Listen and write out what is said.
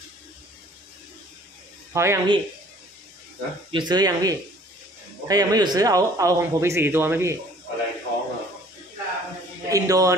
พอยังพี่ หยุดซื้อยังพี่ ถ้ายังไม่หยุดซื้อเอาของผมอีก4 ตัวไหมพี่ อะไรท้องเหรอ อินโด